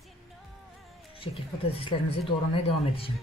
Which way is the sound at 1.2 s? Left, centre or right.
Centre.